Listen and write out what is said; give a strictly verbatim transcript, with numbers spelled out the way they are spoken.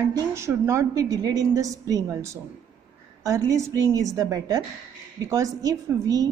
Planting should not be delayed in the spring also. Early spring is the better, because if we